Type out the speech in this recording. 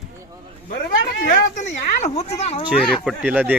चेहरेपट्टीला.